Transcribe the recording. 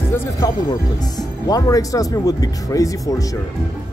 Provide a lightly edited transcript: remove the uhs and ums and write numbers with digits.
Let's get a couple more, please. One more extra spin would be crazy for sure.